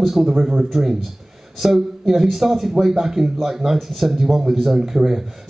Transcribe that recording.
Was called The River of Dreams. So, you know, he started way back in like 1971 with his own career.